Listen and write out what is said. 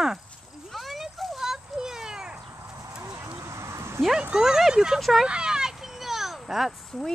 I want to go up here. Yeah, go ahead. You can try. I can go. That's sweet.